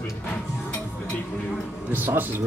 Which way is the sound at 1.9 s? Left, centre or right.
Right.